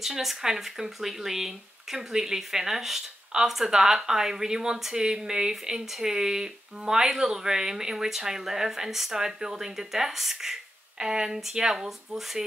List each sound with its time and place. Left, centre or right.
0.0 s speech: centre